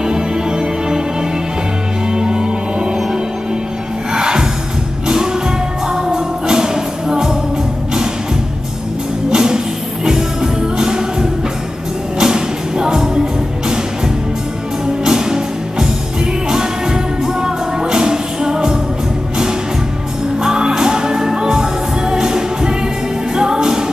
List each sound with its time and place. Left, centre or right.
0.0 s music: centre
2.0 s music: centre
9.3 s music: centre
15.0 s music: centre
20.4 s music: centre